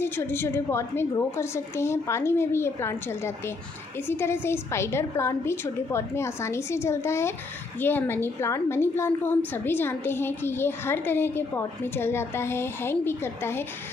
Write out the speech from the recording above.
छोटे छोटे पॉट में ग्रो कर सकते हैं, पानी में भी ये प्लांट चल जाते हैं। इसी तरह से स्पाइडर प्लांट भी छोटे पॉट में आसानी से चलता है। ये है money plant. Money plant को हम सभी जानते हैं कि ये हर तरह के पॉट में चल जाता है, हैंग भी करता है।